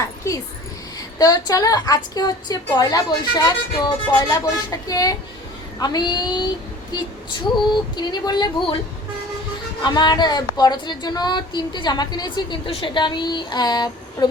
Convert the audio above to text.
Kiss. তো চলো, আজকে হচ্ছে পয়লা বৈশাখ। তো পয়লা বৈশাখে আমি কিচ্ছু কিনিনি বললে ভুল। আমার বড় ছেলের জন্য 3টে জামা কিনেছি, কিন্তু সেটা আমি।